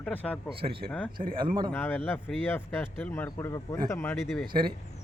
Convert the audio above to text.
ಸಾಕು. ಸರಿ ಸರಿ. ಸರಿ, ಅದು ಮಾಡು. ನಾವೆಲ್ಲ ಫ್ರೀ ಆಫ್ ಕಾಸ್ಟಲ್ಲಿ ಮಾಡಿಕೊಡ್ಬೇಕು ಅಂತ ಮಾಡಿದ್ದೀವಿ. ಸರಿ.